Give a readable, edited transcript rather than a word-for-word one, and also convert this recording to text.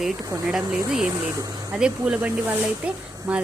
Rate కొనడం లేదు, ఏం లేదు. అదే పూల బండి వాళ్ళైతే మా.